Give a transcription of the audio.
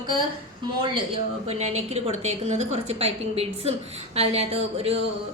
നമുക്ക് മുകളിൽ പിന്നെ നെക്കിൽ കൊടുത്തേക്കുന്നത് കുറച്ച് പൈപ്പിംഗ് ബീഡ്സും അതിനകത്ത് ഒരു